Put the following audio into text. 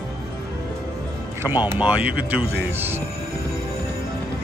Come on, Ma, you could do this.